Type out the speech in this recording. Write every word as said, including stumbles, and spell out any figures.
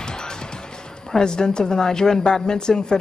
President of the Nigerian Badminton Federation.